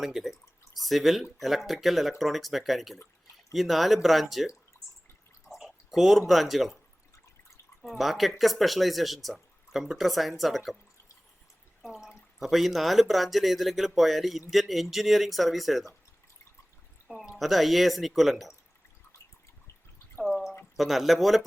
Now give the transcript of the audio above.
ആണെങ്കിൽ civil, electrical, electronics, mechanical, ഈ നാല് ബ്രാഞ്ച് കോർ ബ്രാഞ്ചുകളാണ്. ബാക്കിയൊക്കെ സ്പെഷ്യലൈസേഷൻസ് ആണ്, കമ്പ്യൂട്ടർ സയൻസ് അടക്കം. അപ്പൊ ഈ നാല് ബ്രാഞ്ചിൽ ഏതിലെങ്കിലും പോയാൽ Indian engineering service എഴുതാം. അത് IASന് ഇക്വലന്റ് ആണ്. അപ്പൊ നല്ലപോലെ.